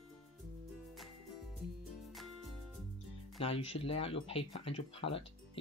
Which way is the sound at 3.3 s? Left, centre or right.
Centre.